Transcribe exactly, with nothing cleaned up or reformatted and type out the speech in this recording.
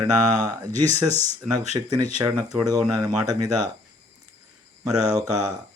నా జీసస్ నాకు శక్తినిచ్చాడు, నాకు తోడుగా ఉన్న మాట మీద మరి ఒక.